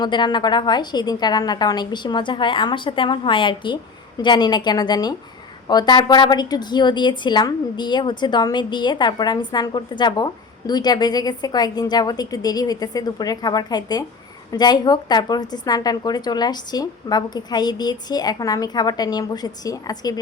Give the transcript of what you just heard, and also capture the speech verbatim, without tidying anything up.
মধ্যে রান্না করা হয় সেই দিনকার রান্নাটা অনেক বেশি মজা হয়। আমার সাথে এমন হয় আর কি, জানি না কেন জানি। ও তারপর আবার একটু ঘিও দিয়েছিলাম, দিয়ে হচ্ছে দমে দিয়ে তারপর আমি স্নান করতে যাব। দুইটা বেজে গেছে, কয়েকদিন যাবত একটু দেরি হইতেছে দুপুরের খাবার খাইতে। যাই হোক, তারপর হচ্ছে স্নান টান করে চলে আসছি, বাবুকে খাইয়ে দিয়েছি, এখন আমি খাবারটা নিয়ে বসেছি। আজকে।